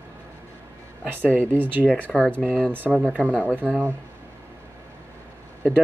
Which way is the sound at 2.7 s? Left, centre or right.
Right.